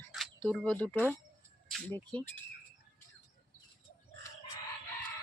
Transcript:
তুলবো দুটো, দেখি।